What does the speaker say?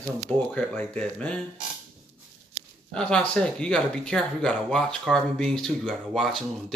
Some bullcrap like that, man. That's what I said. You gotta be careful. You gotta watch carbon beams too. You gotta watch them on.